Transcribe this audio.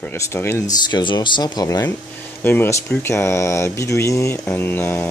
Je peux restaurer le disque dur sans problème. Là, il me reste plus qu'à bidouiller une